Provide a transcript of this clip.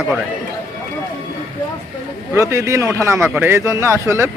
করে, প্রতিদিন ওঠানামা করে। এই জন্য আসলে।